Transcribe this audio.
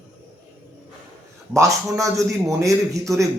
বাসনা যদি মনের ভিতরে